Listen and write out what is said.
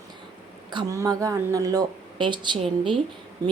కమ్మగా అన్నంలో టేస్ట్ చేయండి.